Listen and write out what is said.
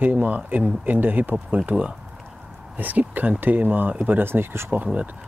Thema in der Hip-Hop-Kultur. Es gibt kein Thema, über das nicht gesprochen wird.